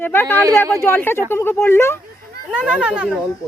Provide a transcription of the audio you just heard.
এবার কাঁদবে, একবার জলটা চোখে মুখে পড়লো। না না না না।